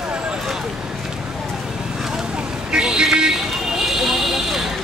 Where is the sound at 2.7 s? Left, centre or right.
Centre.